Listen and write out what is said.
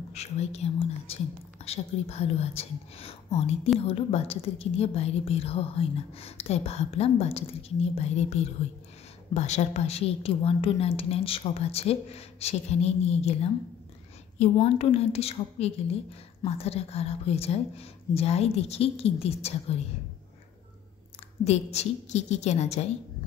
সবাই কেমন আছেন? আশা করি ভালো আছেন। অনেক দিন হলো বাচ্চাদেরকে নিয়ে বাইরে বের হওয়া হয় না, তাই ভাবলাম বাচ্চাদেরকে নিয়ে বাইরে বের হই। বাসার পাশে একটি 1299 শপ আছে, সেখানেই নিয়ে গেলাম। এই 1290 শপে গেলে মাথাটা খারাপ হয়ে যায়, যাই দেখি কিনতে ইচ্ছা করে। দেখছি কি কি কেনা যায়।